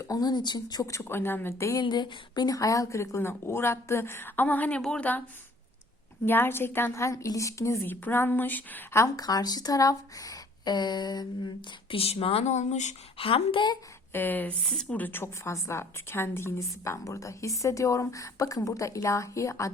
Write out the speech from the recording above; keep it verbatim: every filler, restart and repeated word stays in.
Onun için çok çok önemli değildi. Beni hayal kırıklığına uğrattı. Ama hani burada gerçekten hem ilişkiniz yıpranmış, hem karşı taraf e, pişman olmuş, hem de e, siz burada çok fazla tükendiğinizi ben burada hissediyorum. Bakın burada ilahi